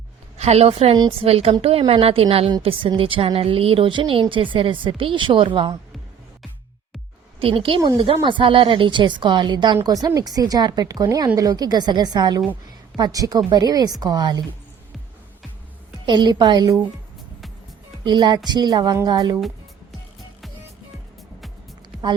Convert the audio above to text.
Hello friends, welcome to ఏమైనా తినాలనిపిస్తుంది channel. ఈరోజు నేను చేసే రెసిపీ షోర్వా. దీనికి ముందుగా మసాలా రెడీ చేసుకోవాలి. దానికోసం మిక్సీ జార్ పెట్టుకొని అందులోకి గసగసాలు, పచ్చి కొబ్బరి వేసుకోవాలి. ఎల్లిపాయలు, ఇలాచీ, లవంగాలు,